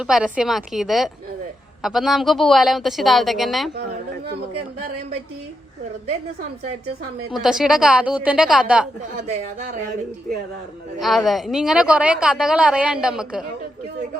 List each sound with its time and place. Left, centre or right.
0.0 s a woman's voice: centre
7.3 s a woman's voice: centre
11.0 s a woman's voice: centre